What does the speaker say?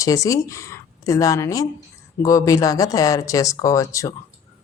చేసి దానిని గోబీలాగా తయారు చేసుకోవచ్చు.